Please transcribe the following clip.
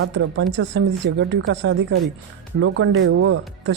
मात्र पंचायत समितीचे गटविकास अधिकारी लोखंडे व.